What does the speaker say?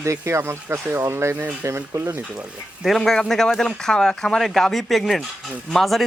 দেখে আমার কাছে অনলাইনে পেমেন্ট করলে নিতে পারবে। দেখলাম কাকা আপনাকে আবার দেখলাম খামারে গাভী প্রেগনেন্ট মাঝারি।